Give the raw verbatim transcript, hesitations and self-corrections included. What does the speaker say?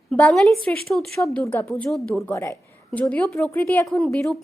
বাঙালির শ্রেষ্ঠ উৎসব দুর্গাপুজো দোরগোড়ায়। যদিও প্রকৃতি এখন বিরূপ।